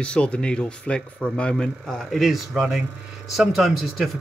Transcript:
You saw the needle flick for a moment. It is running. Sometimes it's difficult.